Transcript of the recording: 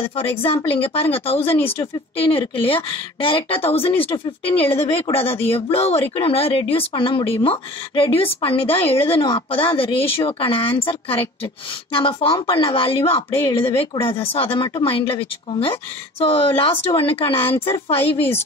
For example இங்கே பாருங்கள், 1000:15 இருக்கு இல்லையா? டைரெக்டாக 1000:15 எழுதவே கூடாது. அது எவ்வளோ வரைக்கும் நம்மளால் ரெடியூஸ் பண்ண முடியுமோ ரெடியூஸ் பண்ணி தான் எழுதணும். அப்போ தான் அந்த ரேஷியோக்கான ஆன்சர் கரெக்ட். நம்ம ஃபார்ம் பண்ண வேல்யூவை அப்படியே எழுதவே கூடாது. ஸோ அதை மட்டும் மைண்டில் வச்சுக்கோங்க. So last ஒன்னுக்கான answer 5.